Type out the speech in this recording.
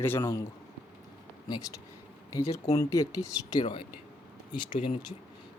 রেচন অঙ্গ। নেক্সট, নিচের কোনটি একটি স্টেরয়েড? ইস্ট্রোজেন হচ্ছে।